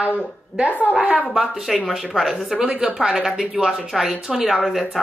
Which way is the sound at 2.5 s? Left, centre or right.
Right.